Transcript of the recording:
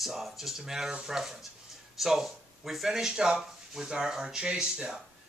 Just a matter of preference. So we finished up with our chase step.